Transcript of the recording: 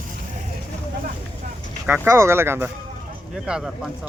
काका हो गेला कांदा? 1055.